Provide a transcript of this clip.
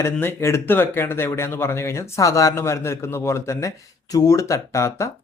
മരുന്ന് എടുത്തു വെക്കേണ്ടത് എവിടെയാന്ന് പറഞ്ഞു കഴിഞ്ഞാൽ സാധാരണ മരുന്ന് എടുക്കുന്ന പോലെ തന്നെ ചൂട് തട്ടാത്ത